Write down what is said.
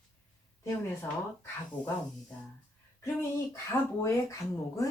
대운에서 갑오가 옵니다. 그러면 이 갑오의 갑목은